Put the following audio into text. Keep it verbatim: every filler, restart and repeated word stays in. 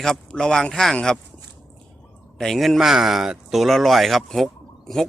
ครับระหว่างทางครับ ได้เงินมาตัวละร้อยครับหกหก